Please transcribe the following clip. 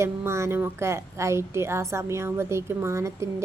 മാനമൊക്കെ ആയിട്ട് ആ സമയമാകുമ്പോഴത്തേക്കും മാനത്തിന്റെ.